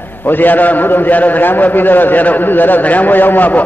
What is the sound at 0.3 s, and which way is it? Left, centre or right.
A man's voice, left.